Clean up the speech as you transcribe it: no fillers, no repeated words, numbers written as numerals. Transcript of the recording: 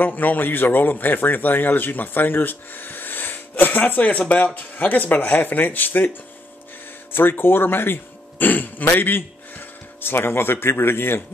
Don't normally use a rolling pin for anything. I just use my fingers. I'd say it's about, I guess about a half an inch thick, 3/4 maybe. Maybe. It's like I'm going through puberty again.